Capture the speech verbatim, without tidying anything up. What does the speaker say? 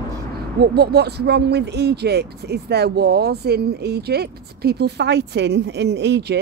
What, what what's wrong with Egypt? Is there wars in Egypt? People fighting in Egypt?